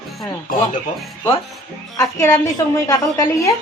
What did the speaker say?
হ্যাঁ। ক, ক। আজকে রান্ধিছং মুই কাঁঠাল কালিয়া।